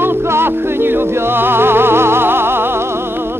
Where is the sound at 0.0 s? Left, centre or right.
Right.